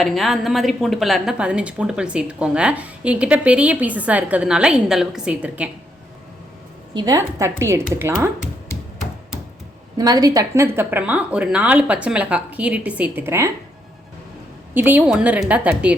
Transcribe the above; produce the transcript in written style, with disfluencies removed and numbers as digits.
பாருங்க, அந்த மாதிரி பூண்டு பல்லாக இருந்தால் 15 பூண்டு பல் சேர்த்துக்கோங்க. என்கிட்ட பெரிய பீசஸாக இருக்கிறதுனால இந்த அளவுக்கு சேர்த்துருக்கேன். இதை தட்டி எடுத்துக்கலாம். இந்த மாதிரி தட்டினதுக்கப்புறமா ஒரு 4 பச்சை மிளகாய் கீறிட்டு சேர்த்துக்கிறேன். இதையும் 1 2 தட்டி.